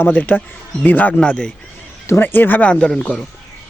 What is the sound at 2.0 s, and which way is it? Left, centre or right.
Speech, left.